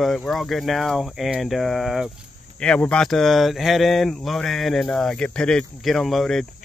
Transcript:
But we're all good now, and yeah, we're about to head in, load in, and get pitted, get unloaded.